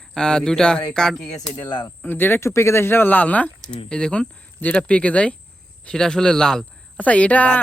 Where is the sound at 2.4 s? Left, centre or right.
Left.